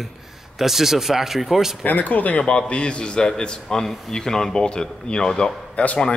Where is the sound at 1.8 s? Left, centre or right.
Left.